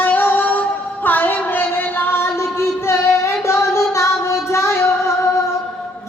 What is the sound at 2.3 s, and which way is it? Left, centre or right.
Singing, left.